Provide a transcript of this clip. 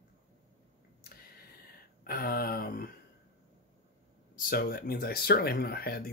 So that means I certainly have not had the